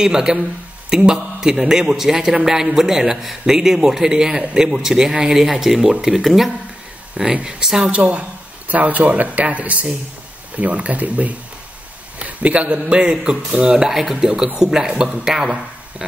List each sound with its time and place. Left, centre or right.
0.0 s a man's voice: centre
6.2 s a man's voice: centre
7.8 s a man's voice: right